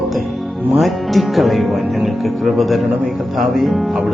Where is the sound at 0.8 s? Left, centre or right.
Centre.